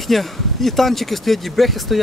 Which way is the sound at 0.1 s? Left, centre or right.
Centre.